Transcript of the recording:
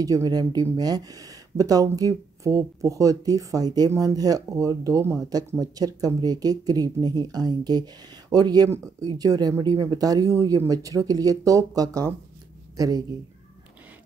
जो रेमेडी मैं बताऊंगी वो बहुत ही फ़ायदेमंद है और 2 माह तक मच्छर कमरे के करीब नहीं आएंगे। और ये जो रेमेडी मैं बता रही हूँ ये मच्छरों के लिए तोप का काम करेगी।